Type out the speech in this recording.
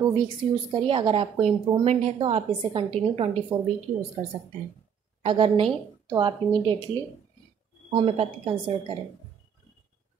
2 weeks use करिए। अगर आपको इम्प्रूवमेंट है तो आप इसे continue 24 week use कर सकते हैं, अगर नहीं तो आप immediately homeopathy consult करें।